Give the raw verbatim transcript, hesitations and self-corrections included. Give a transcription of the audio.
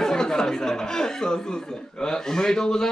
するからみたいな。そうそうそう。おめでとうございます。